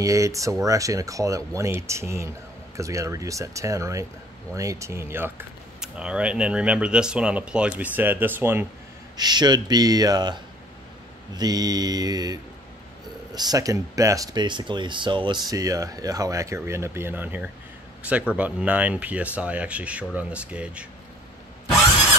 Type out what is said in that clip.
So we're actually going to call that 118 because we got to reduce that 10, right? 118, yuck. All right, and then remember this one on the plugs, we said this one should be the second best, basically. So let's see how accurate we end up being on here. Looks like we're about 9 PSI actually short on this gauge.